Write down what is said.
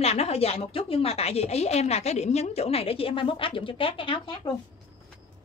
Làm nó hơi dài một chút nhưng mà tại vì ý em là cái điểm nhấn chỗ này để chị em mai mốt áp dụng cho các cái áo khác luôn.